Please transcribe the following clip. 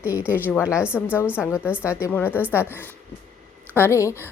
ते इथे जीवाला समजावून सांगत असतात. ते म्हणत असतात, अरे.